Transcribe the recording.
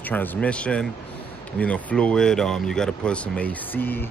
Transmission, you know, fluid, you got to put some AC.